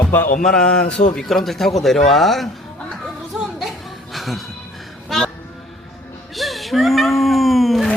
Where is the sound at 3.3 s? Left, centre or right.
Centre.